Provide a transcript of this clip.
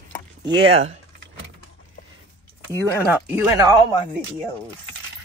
Yeah. You in all my videos.